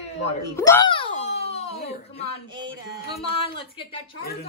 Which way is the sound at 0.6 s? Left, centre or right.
Centre.